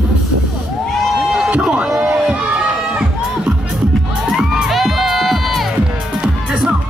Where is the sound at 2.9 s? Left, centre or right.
Right.